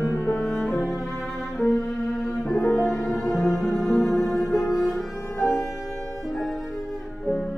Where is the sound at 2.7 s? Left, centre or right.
Centre.